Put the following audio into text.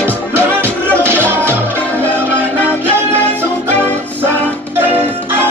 Lo han robado. La Habana tiene su cosa. Es.